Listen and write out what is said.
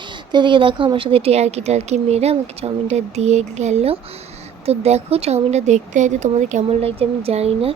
তো এদিকে দেখো আমার সাথে একটু ইয়ার্কি টার্কি মেরে আমাকে চাউমিনটা দিয়ে গেল। তো দেখো চাউমিনটা দেখতে হয়তো তোমাদের কেমন লাগছে আমি জানি না।